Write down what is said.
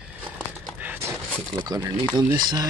Take a quick look underneath on this side.